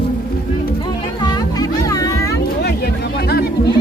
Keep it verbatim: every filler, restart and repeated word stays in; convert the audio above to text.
โอ้ยเย็นครับว่าท่าน